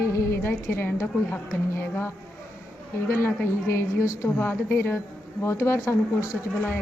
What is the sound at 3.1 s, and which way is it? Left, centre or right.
A woman's voice, left.